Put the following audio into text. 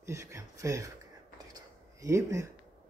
Instagram, Facebook en TikTok. Hier blijven.